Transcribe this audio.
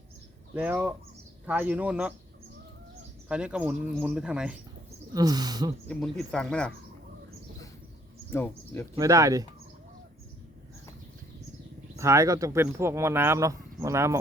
แล้วท้ายอยู่นู่นเนาะ คราวนี้ก็หมุนหมุนไปทางไหน จะหมุนผิดฝั่งไหมล่ะ โอ้เดี๋ยว ไม่ได้ดิ ท้ายก็ต้องเป็นพวกหม้อน้ำเนาะหม้อน้ำมา